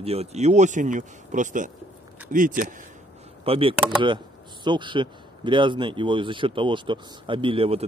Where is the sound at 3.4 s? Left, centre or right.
Right.